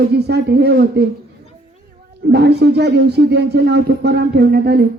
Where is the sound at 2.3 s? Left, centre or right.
Right.